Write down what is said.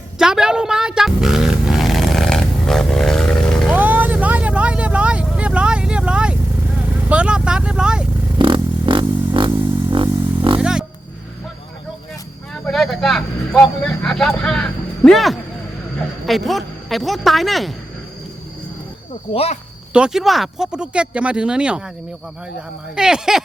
จับเบลลงมา จับ โอ้ เรียบร้อย เรียบร้อย เรียบร้อย เรียบร้อย เรียบร้อย เปิดรอบตัดเรียบร้อย เดี๋ยวได้ มาบ่ได้ก็จ้าง บอกเลย อันดับ 5 เนี่ย ไอ้พจน์ ไอ้พจน์ตายแน่ กลัว ตั๋วคิดว่าพจน์โปรตุเกสจะมาถึงเนอะเนี่ย น่าจะมีความพยายามมาอยู่ เอ๊ะ